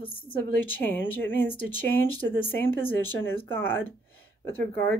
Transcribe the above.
Positively change. It means to change to the same position as God with regard